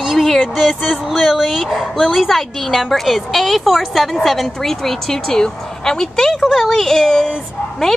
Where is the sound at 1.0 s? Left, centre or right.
Centre.